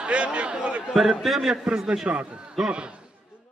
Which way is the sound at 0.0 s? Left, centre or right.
Right.